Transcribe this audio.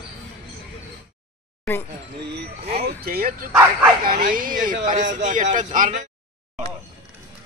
చేయొచ్చు కరెక్టే, కానీ పరిస్థితి ఎట్లా దారుణం.